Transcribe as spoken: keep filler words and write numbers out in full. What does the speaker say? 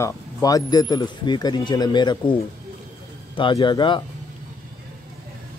బాధ్యతలు స్వీకరించిన మేరకు తాజాగా.